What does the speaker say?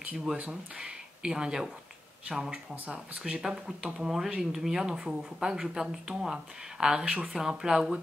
Petite boisson et un yaourt. Généralement je prends ça parce que j'ai pas beaucoup de temps pour manger, j'ai une demi-heure, donc faut pas que je perde du temps à réchauffer un plat ou autre.